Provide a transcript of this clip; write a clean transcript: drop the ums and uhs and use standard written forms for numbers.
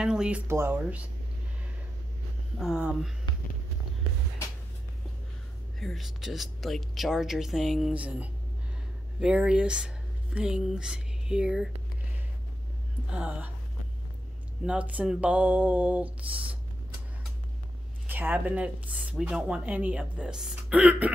Leaf blowers. There's just like charger things and various things here. Nuts and bolts, cabinets. We don't want any of this.